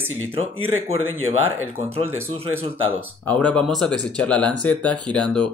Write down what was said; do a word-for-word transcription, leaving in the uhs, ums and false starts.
Decilitro y recuerden llevar el control de sus resultados. Ahora vamos a desechar la lanceta girando.